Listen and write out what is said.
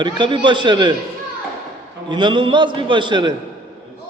Harika bir başarı. İnanılmaz bir başarı.